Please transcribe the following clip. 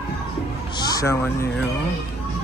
Showing you.